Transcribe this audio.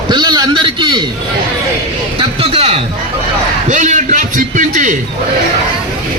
పిల్లలందరికీ తప్పక polio drops ఇప్పించి.